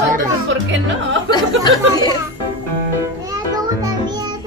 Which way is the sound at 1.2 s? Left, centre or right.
Centre.